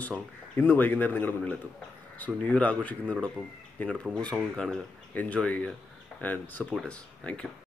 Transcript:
Song ഇന്ന് വൈകുന്നേരം നിങ്ങളുടെ മുന്നിലെത്തും. So new year ആഘോഷിക്കുന്നതിനോടൊപ്പം ഞങ്ങളുടെ പ്രൊമോ സോങ് കാണുക, എൻജോയ് ചെയ്യുക and support us. Thank you.